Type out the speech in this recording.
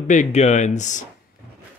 Big guns.